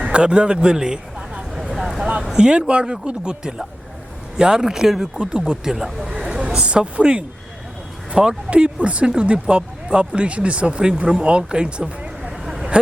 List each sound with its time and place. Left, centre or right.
0.0 s a man's voice: right
2.8 s speech: centre
3.1 s speech: right
5.2 s speech: right
6.1 s a sound: centre
6.6 s speech: right